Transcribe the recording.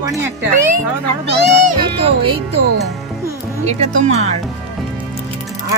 একটা ধরো ধরো ধরো ধরো। এই তো, এই তো, এটা তোমার।